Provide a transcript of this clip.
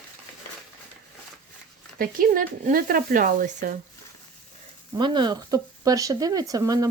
Такі не траплялися. У мене, хто перше дивиться, в мене.